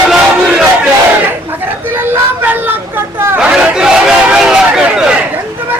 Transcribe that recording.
നഗരത്തിലെല്ലാം വെള്ളക്കെട്ട്. നഗരത്തിലാകെ വെള്ളക്കെട്ട്. എന്ത്?